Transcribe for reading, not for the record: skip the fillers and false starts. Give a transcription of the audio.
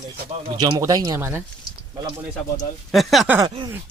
Video mu ku, day, nyaman na. Malambot na yung sabaw, dol.